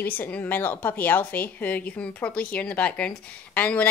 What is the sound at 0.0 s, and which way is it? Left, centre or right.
A woman's voice, left.